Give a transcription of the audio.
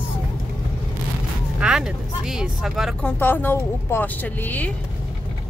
Ai, meu Deus, isso. Agora contorna o poste ali.